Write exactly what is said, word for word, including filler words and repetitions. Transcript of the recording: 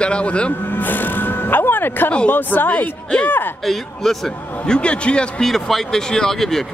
That out with him? I want to cut on both Oh, for sides. Me? Hey, Yeah. Hey, you, listen, you get G S P to fight this year, I'll give you a